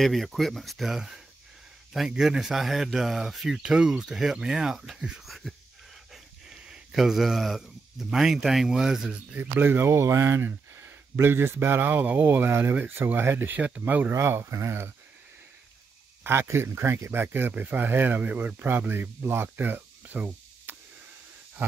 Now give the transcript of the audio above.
Heavy equipment stuff. Thank goodness I had a few tools to help me out. Because the main thing was is it blew the oil line and blew just about all the oil out of it, so I had to shut the motor off, and I couldn't crank it back up. If I had of it, would have probably locked up. So